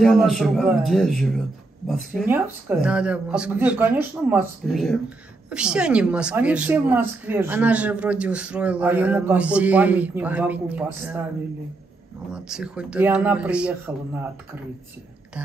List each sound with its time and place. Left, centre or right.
0.0 s a woman's voice: centre
12.3 s a woman's voice: centre